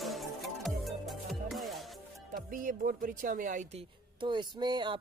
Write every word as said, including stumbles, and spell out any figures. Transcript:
क्योंकि जब मैं पढ़ता था ना यार, तब भी ये बोर्ड परीक्षा में आई थी। तो इसमें आप।